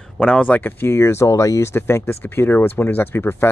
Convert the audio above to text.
When I was like a few years old, I used to think this computer was Windows XP Professional.